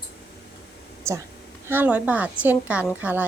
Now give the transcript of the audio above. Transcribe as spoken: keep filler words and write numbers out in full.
จ้ะห้าร้อยบาทเช่นกันค่ะ